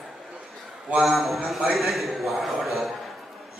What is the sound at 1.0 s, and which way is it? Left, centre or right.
A man's voice, centre.